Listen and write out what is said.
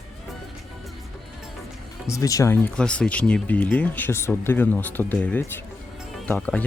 Звичайні класичні білі 699. Так, а